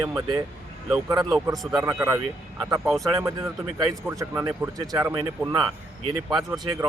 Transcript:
मध्ये लवकरात लवकर सुधारणा करावी. आता पावसाळ्यामध्ये जर तुम्ही काहीच करू शकणार नाही, पुढचे 4 महिने पुन्हा गेली 5 वर्षे हे ग्राउंड.